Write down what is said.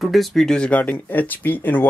Today's video is regarding HP Envy.